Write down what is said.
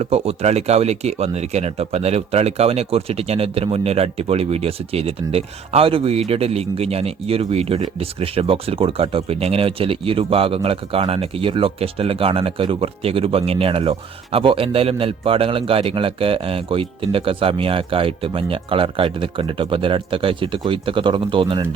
ഇപ്പോൾ ഉത്രാളിക്കാവിലേക്ക് വന്നിരിക്കുകയാണ് കേട്ടോ. അപ്പോൾ എന്തായാലും ഉത്രാളിക്കാവിനെ കുറിച്ചിട്ട് ഞാൻ ഇതിന് മുന്നേ ഒരു അടിപൊളി വീഡിയോസ് ചെയ്തിട്ടുണ്ട്. ആ ഒരു വീഡിയോയുടെ ലിങ്ക് ഞാൻ ഈ ഒരു വീഡിയോയുടെ ഡിസ്ക്രിപ്ഷൻ ബോക്സിൽ കൊടുക്കാം കേട്ടോ. പിന്നെ എങ്ങനെ വെച്ചാൽ ഈ ഒരു ഭാഗങ്ങളൊക്കെ കാണാനൊക്കെ, ഈ ഒരു ലൊക്കേഷനെല്ലാം കാണാനൊക്കെ ഒരു പ്രത്യേക ഒരു ഭംഗി തന്നെയാണല്ലോ. അപ്പോൾ എന്തായാലും നെൽപ്പാടങ്ങളും കാര്യങ്ങളൊക്കെ കൊയ്ത്തിന്റെ ഒക്കെ സമയമൊക്കെ ആയിട്ട് മഞ്ഞ കളർക്കായിട്ട് നിൽക്കുന്നുണ്ട് കേട്ടോ. അപ്പോൾ എന്തായാലും അടുത്ത കഴിച്ചിട്ട് കൊയ്ത്തൊക്കെ തുടങ്ങും തോന്നുന്നുണ്ട്.